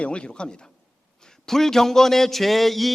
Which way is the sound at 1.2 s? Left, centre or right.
Centre.